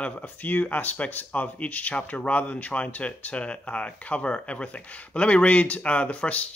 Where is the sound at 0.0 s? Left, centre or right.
Left.